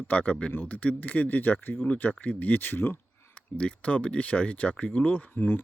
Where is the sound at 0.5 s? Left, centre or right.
Left.